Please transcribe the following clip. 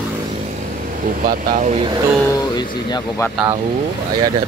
Kupat tahu itu isinya kupat tahu, ada.